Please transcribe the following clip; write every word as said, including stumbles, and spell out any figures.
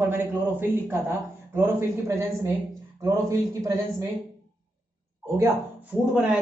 मैंने क्लोरोफिल लिखा था, क्लोरोफिल की प्रेजेंस में, क्लोरोफिल की प्रेजेंस में हो गया फूड बनाया।